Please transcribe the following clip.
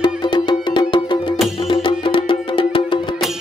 (no speech)